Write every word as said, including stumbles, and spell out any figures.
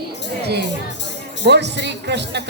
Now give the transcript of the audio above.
જય. બોલ શ્રી કૃષ્ણ.